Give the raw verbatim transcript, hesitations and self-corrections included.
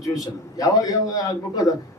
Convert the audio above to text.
Situation ಯಾವಾಗ ಯಾವಾಗ ಆಗ್ಬೇಕು ಅದು.